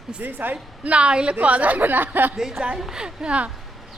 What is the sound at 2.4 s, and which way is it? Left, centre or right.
Speech, centre.